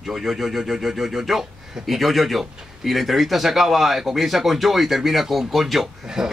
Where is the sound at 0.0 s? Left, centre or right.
Centre.